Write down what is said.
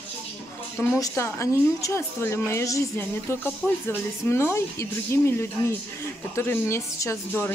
Потому что они не участвовали в моей жизни, они только пользовались мной и другими людьми, которые мне сейчас дороги.